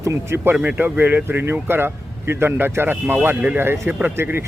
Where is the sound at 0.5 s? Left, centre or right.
Right.